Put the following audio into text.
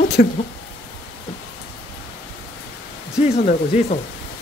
ってんの？ジェイソンだよ、これジェイソン。